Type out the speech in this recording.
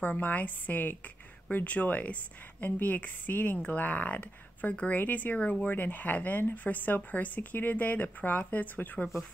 For my sake. Rejoice and be exceeding glad, for great is your reward in heaven, for so persecuted they the prophets which were before.